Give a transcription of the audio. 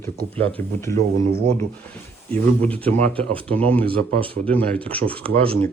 Купляти бутильовану воду, і ви будете мати автономний запас води, навіть якщо в скважині.